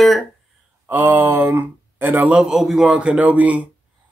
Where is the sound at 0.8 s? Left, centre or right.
Right.